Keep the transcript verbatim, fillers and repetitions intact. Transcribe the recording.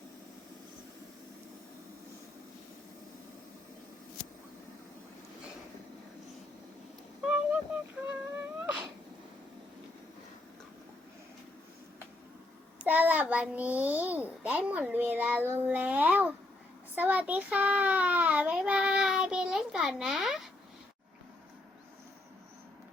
ไปแล้วนะคะ สำหรับวันนี้ได้หมดเวลาลงแล้ว สวัสดีค่ะ บ๊ายบาย ไปเล่นก่อนนะ